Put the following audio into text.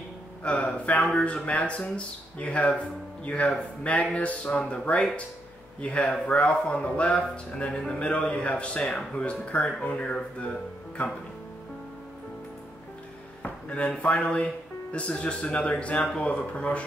Founders of Madsens. You have Magnus on the right, you have Ralph on the left, and then in the middle you have Sam, who is the current owner of the company. And then finally, this is just another example of a promotional